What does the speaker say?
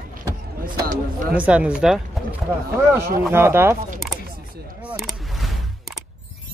919 97.